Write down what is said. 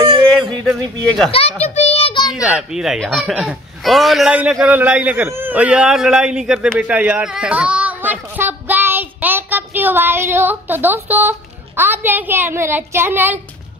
ये फीडर नहीं पिएगा। पी रहा है, पी रहा है यार। ओ लड़ाई ना करो, लड़ाई ना करो। ओ यार लड़ाई नहीं करते बेटा यार। What's up guys, welcome to my video. तो दोस्तों आप देख रहे हैं मेरा चैनल।